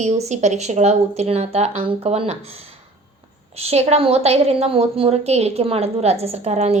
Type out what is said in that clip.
PUC ಪರೀಕ್ಷೆಗಳ ಉತ್ತೀರ್ಣತಾ ಅಂಕವನ್ನು 35%ರಿಂದ 33%ಕ್ಕೆ ಇಳಿಕೆ ಮಾಡಲು ರಾಜ್ಯ ಸರ್ಕಾರ.